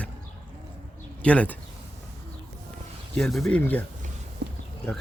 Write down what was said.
Gel hadi. Gel bebeğim gel.